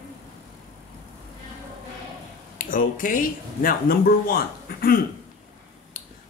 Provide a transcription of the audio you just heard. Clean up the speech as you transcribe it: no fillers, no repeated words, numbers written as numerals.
Okay, now number one.